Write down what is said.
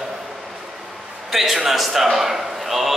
Petronas Tower.